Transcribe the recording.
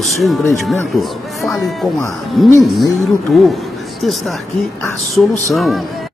Seu empreendimento? Fale com a Mineiro Tour. Está aqui a solução.